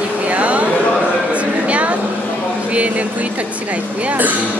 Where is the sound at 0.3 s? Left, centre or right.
Right.